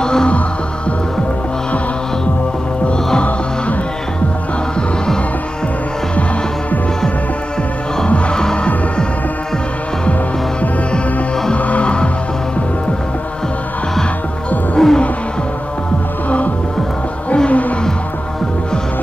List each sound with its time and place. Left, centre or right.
0.0 s music: centre
8.1 s music: left
11.5 s music: left
14.8 s music: centre
16.3 s music: left